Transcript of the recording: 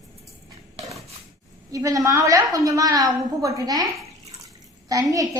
இப்போ இந்த மாவில் கொஞ்சமாக நான் உப்பு போட்டிருக்கேன். தண்ணியை.